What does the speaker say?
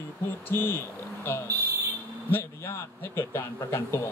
ผู้ที่ ไม่อนุญาตให้เกิดการประกันตัว